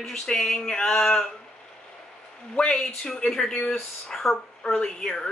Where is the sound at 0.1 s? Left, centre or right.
Centre.